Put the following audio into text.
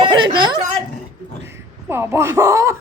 করে না বাবা।